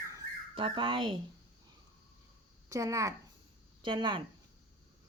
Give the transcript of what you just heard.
ต่อไป จลัด จลัด